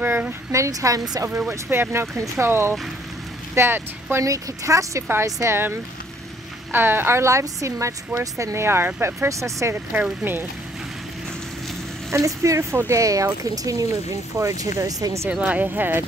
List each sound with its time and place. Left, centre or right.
0.5 s a woman's voice: right
1.5 s speech: right
4.2 s speech: right
6.7 s speech: right
8.5 s speech: right
9.3 s speech: right
10.2 s speech: right
12.1 s a woman's voice: right
15.4 s speech: right